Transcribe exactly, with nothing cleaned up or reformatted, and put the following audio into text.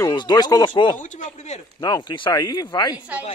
Os dois colocou. É o último é o primeiro? Não, quem sair, vai.